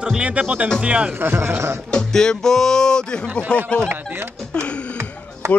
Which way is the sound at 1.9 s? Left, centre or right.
Centre.